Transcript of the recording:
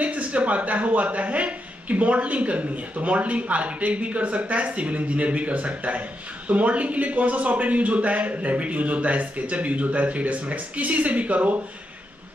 Next step आता है वो आता है कि मॉडलिंग करनी है। तो मॉडलिंग आर्किटेक्ट भी कर सकता है, सिविल इंजीनियर भी कर सकता है। तो मॉडलिंग के लिए कौन सा सॉफ्टवेयर यूज होता है? रेविट यूज होता है, स्केचअप यूज होता है, 3ds Max, किसी से भी करो।